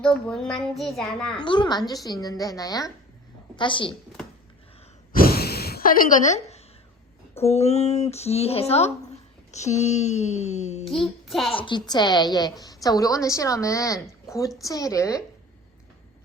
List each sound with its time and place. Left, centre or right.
0.0 s a child's voice: centre
1.4 s a woman's voice: centre
5.1 s gasp: left
7.4 s speech: left
10.9 s a child's voice: centre
11.5 s a woman's voice: centre